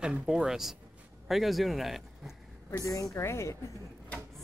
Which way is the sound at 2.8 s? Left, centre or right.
Left.